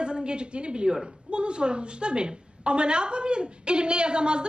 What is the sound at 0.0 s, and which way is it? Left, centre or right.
A woman's voice, right.